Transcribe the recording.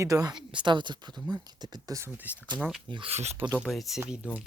Відео, ставити вподобайки та підписуватись на канал, якщо сподобається відео.